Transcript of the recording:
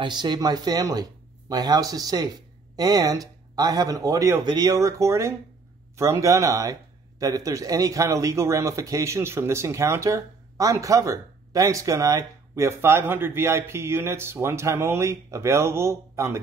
I saved my family. My house is safe. And I have an audio video recording from Gunai that if there's any kind of legal ramifications from this encounter, I'm covered. Thanks, Gunai. We have 500 VIP units, one time only, available on the